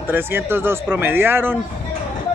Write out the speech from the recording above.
302 promediaron.